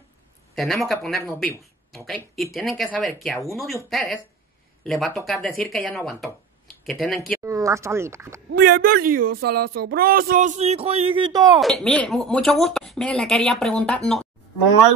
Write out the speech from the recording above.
Tenemos que ponernos vivos, ¿ok? Y tienen que saber que a uno de ustedes les va a tocar decir que ya no aguantó. Que tienen que ir a la salida. Bienvenidos a las sabrosas, hijo, hijito. Mire, mucho gusto. Mire, le quería preguntar, no. No hay.